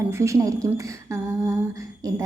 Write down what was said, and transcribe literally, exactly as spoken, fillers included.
Confusion ആയിരിക്കും. എന്താ.